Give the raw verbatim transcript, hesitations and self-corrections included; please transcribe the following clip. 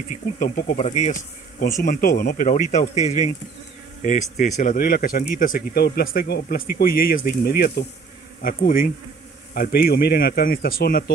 Dificulta un poco para que ellas consuman todo, ¿no? Pero ahorita ustedes ven, este, se la trae la cachanguita, se quitó el plástico, plástico y ellas de inmediato acuden al pedido. Miren acá en esta zona todo.